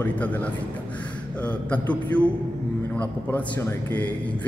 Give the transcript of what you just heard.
Qualità della vita, tanto più in una popolazione che